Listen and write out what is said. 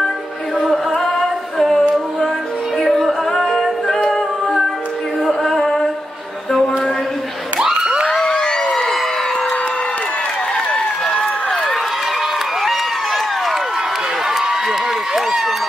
You are the one, you are the one, you are the one. You heard it first from